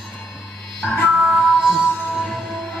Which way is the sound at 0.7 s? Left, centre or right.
Left.